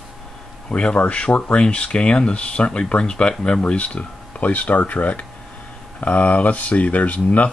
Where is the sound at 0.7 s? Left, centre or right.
Left.